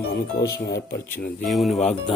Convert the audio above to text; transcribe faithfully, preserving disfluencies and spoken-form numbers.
మన కోసం ఏర్పరిచిన దేవుని వాగ్దానం.